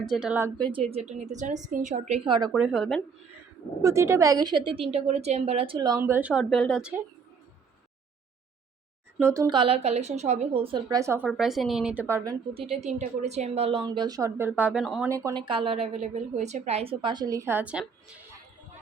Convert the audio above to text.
যেটা লাগবে, যে যেটা নিতে চান স্ক্রিনশট রেখে অর্ডার করে ফেলবেন। প্রতিটা ব্যাগের সাথে তিনটা করে চেম্বার আছে, long belt, short belt আছে। নতুন কালার কালেকশন সবই wholesale price, offer প্রাইসে নিয়ে নিতে পারবেন। প্রতিটা তিনটা করে chamber, long belt, short belt পাবেন। অনেক অনেক কালার অ্যাভেলেবেল হয়েছে, প্রাইসও পাশে লেখা আছে।